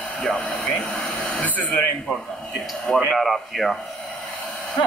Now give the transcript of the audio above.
Yeah. Okay. This is very important here. What about up here? No,